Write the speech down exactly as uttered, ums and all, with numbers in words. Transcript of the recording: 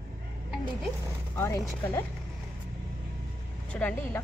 And ఇది orange colour చూడండి, ఇలా.